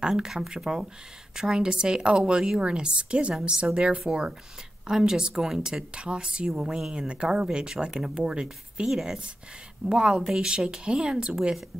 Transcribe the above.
Uncomfortable trying to say, oh, well, you are in a schism, so therefore I'm just going to toss you away in the garbage like an aborted fetus, while they shake hands with